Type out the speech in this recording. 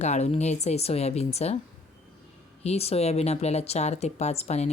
गाळून घ्यायचं आहे सोयाबीनचं. ही सोयाबीन आपल्याला 4 ते 5 पाण्याने.